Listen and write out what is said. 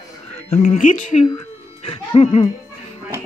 I'm gonna get you.